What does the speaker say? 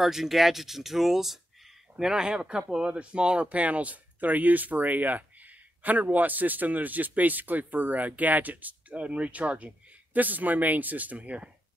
Charging gadgets and tools. And then I have a couple of other smaller panels that I use for a 100-watt system that is just basically for gadgets and recharging. This is my main system here.